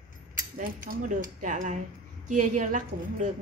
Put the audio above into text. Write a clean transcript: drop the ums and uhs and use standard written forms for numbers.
Đây, không có được, trả lại. Chia giờ lắc cũng không được.